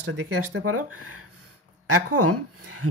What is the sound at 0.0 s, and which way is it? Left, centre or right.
Speech, right.